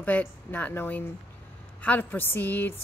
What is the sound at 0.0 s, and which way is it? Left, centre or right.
A woman's voice, centre.